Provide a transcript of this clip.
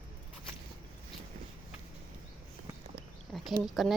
แค่นี้ก่อนนะ